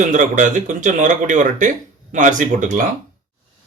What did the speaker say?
வந்துடக்கூடாது, கொஞ்சம் நுரக்கூடி வரட்டு நம்ம அரிசி போட்டுக்கலாம்.